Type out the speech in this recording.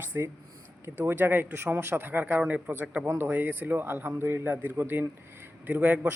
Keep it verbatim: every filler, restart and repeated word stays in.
আসছি, কিন্তু ওই জায়গায় একটু সমস্যা থাকার কারণে প্রজেক্টটা বন্ধ হয়ে গেছিলো। আলহামদুলিল্লাহ, দীর্ঘদিন দীর্ঘ এক বছর।